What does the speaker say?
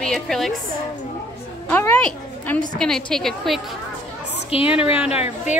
Acrylics. All right, I'm just gonna take a quick scan around our very